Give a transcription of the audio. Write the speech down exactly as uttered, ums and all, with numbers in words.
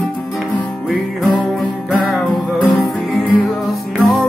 We hoe and plow the fields, no.